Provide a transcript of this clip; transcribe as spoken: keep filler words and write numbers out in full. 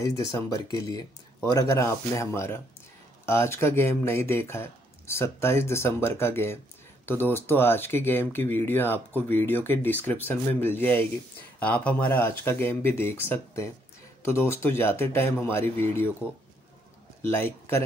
दिसंबर के लिए। और अगर आपने हमारा आज का गेम नहीं देखा है सत्ताईस दिसंबर का गेम, तो दोस्तों आज के गेम की वीडियो आपको वीडियो के डिस्क्रिप्शन में मिल जाएगी, आप हमारा आज का गेम भी देख सकते हैं। तो दोस्तों जाते टाइम हमारी वीडियो को लाइक करें।